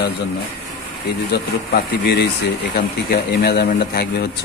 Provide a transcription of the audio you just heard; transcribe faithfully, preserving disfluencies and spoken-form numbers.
জন্য। এই যে যতটুকু পাতি বেরিয়েছে এখান থেকে এই মেজারমেন্টটা থাকবে হচ্ছে।